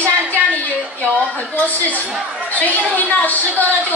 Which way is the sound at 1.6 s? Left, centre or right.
Left.